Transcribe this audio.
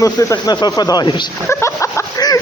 Ну ти так не попадаєш.